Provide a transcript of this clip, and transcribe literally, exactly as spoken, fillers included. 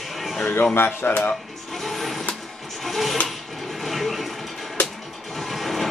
There we go, mash that out.